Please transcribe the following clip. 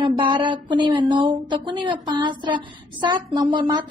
12, कुनैमा 9 त कुनैमा 5 र 7 नम्बर मात्र।